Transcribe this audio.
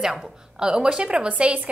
Exemplo, eu mostrei pra vocês que